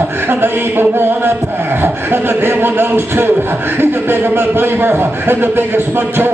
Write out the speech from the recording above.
And they ain't but one up there. And the devil knows too. He's the bigger believer and the biggest majority.